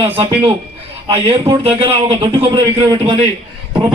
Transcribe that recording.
సభ్యులు ఆ ఎయిర్పోర్ట్ దగ్గర ఒక దొడ్డి కొమరయ్య విగ్రహం పెట్టమని.